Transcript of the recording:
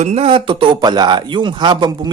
Na totoo pala, yung habang